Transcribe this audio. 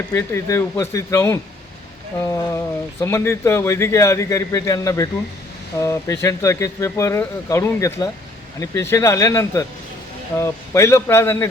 पेठ इथे उपस्थित राहून संबंधित वैद्यकीय अधिकारी पेठ यांना भेटून पेशंटचा केस पेपर काढून घेतला आणि पेशंट आल्यानंतर पहिलं प्राधान्य.